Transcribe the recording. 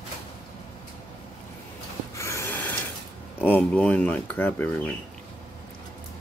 Oh, I'm blowing like crap everywhere.